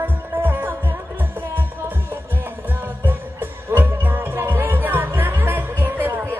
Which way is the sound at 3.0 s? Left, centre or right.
Right.